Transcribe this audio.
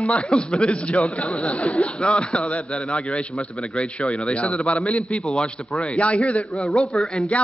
Miles for this joke coming up. No, that inauguration must have been a great show. You know, they said that about 1 million people watched the parade. Yeah, I hear that Roper and